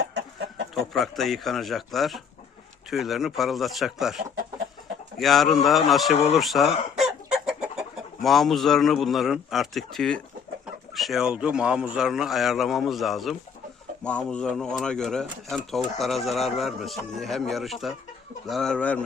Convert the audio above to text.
Toprakta yıkanacaklar. Tüylerini parıldatacaklar. Yarın da nasip olursa mahmuzlarını bunların artık tüy şey oldu. Mahmuzlarını ayarlamamız lazım. Mahmuzlarını ona göre hem tavuklara zarar vermesin diye hem yarışta zarar vermesin.